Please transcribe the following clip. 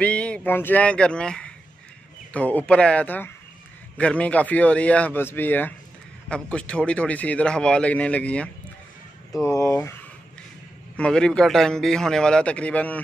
अभी पहुँचे हैं घर में, तो ऊपर आया था, गर्मी काफ़ी हो रही है, बस भी है। अब कुछ थोड़ी थोड़ी सी इधर हवा लगने लगी है। तो मगरिब का टाइम भी होने वाला, तकरीबन।